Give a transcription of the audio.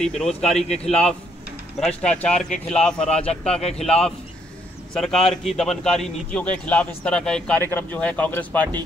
बेरोजगारी के खिलाफ, भ्रष्टाचार के खिलाफ, अराजकता के खिलाफ, सरकार की दमनकारी नीतियों के खिलाफ इस तरह का एक कार्यक्रम जो है कांग्रेस पार्टी।